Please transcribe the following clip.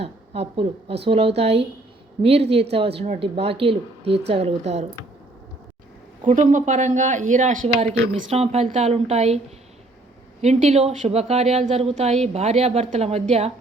అప్పులు వసూలవుతాయి. మీరు తీర్చవలసినటువంటి బాకీలు తీర్చగలుగుతారు. కుటుంబ పరంగా ఈ రాశి వారికి మిశ్రమ ఫలితాలు ఉంటాయి. ఇంటిలో శుభకార్యాలు జరుగుతాయి. భార్యాభర్తల మధ్య